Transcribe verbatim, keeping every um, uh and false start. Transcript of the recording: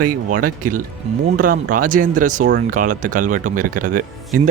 வடக்கில் மூன்றாம் ராஜேந்திர சோழன் காலத்து கல்வெட்டும் இருக்கிறது. இந்த